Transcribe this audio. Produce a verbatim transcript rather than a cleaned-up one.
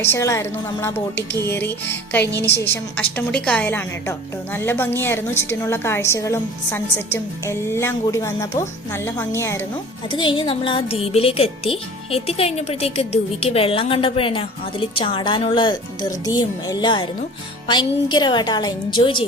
കാഴ്ചകളായിരുന്നു. നമ്മൾ ആ ബോട്ടിൽ കയറി കഴിഞ്ഞതിന് ശേഷം അഷ്ടമുടി കായലാണ് കേട്ടോ. നല്ല ഭംഗിയായിരുന്നു. ചുറ്റിനുള്ള കാഴ്ചകളും സൺസെറ്റും എല്ലാം കൂടി വന്നപ്പോൾ നല്ല ഭംഗിയായിരുന്നു. അത് കഴിഞ്ഞ് നമ്മൾ ആ ദ്വീപിലേക്ക് എത്തി. എത്തിക്കഴിഞ്ഞപ്പോഴത്തേക്ക് ധുവിക്ക് വെള്ളം കണ്ടപ്പോഴേനാ അതിൽ ചാടാനുള്ള ധൃതിയും എല്ലാം ആയിരുന്നു. ഭയങ്കരമായിട്ട് ആൾ എൻജോയ് ചെയ്തു.